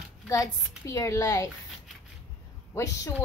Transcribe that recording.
God spare life. We show.